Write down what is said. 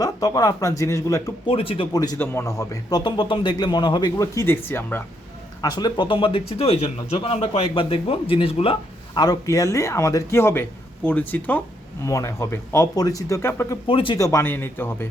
তখন আপনার জিনিসগুলো একটু পরিচিত পরিচিত মনে হবে। প্রথম প্রথম দেখলে মনে হবে এগুলো কি দেখছি আমরা, আসলে প্রথমবার দেখছি তো এই জন্য। যখন আমরা কয়েকবার দেখব জিনিসগুলো আরও ক্লিয়ারলি আমাদের কি হবে, পরিচিত মনে হবে। অপরিচিতকে আপনাকে পরিচিত বানিয়ে নিতে হবে।